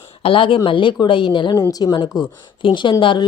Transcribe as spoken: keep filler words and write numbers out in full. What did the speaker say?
అలాగే మళ్ళీ కూడా ఈ నెల నుంచి మనకు పింఛన్దారులు.